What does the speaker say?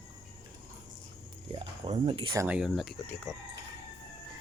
Kaya ako lang nag-isa ngayon nag-ikot-ikot.